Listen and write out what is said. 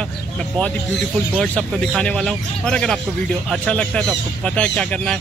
मैं बहुत ही beautiful birds आपको दिखाने वाला हूँ। और अगर आपको वीडियो अच्छा लगता है तो आपको पता है क्या करना है।